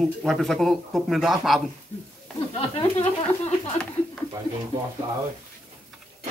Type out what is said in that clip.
Vai pensar que eu tô comendo armado. Vai quem cortar, ué.